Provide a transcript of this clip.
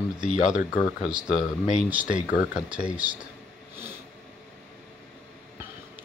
The other Gurkhas, the mainstay Gurkha taste.